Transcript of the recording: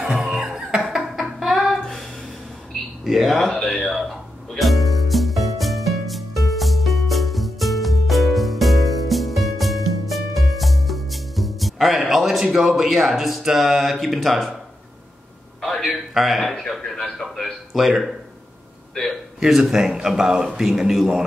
Yeah? All right, I'll let you go, but yeah, just keep in touch. All right, dude. All right. I'll hit you up here in the next couple days. Later. See ya. Here's the thing about being a new loan